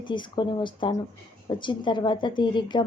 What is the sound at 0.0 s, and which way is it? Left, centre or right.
A woman's voice, centre.